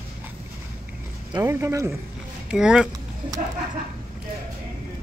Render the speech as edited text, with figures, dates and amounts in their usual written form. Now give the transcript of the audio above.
Oh, come in.